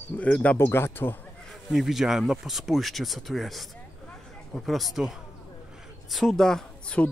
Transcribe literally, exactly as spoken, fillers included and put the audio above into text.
Na bogato nie widziałem. No spójrzcie, co tu jest. Po prostu cuda, cuda.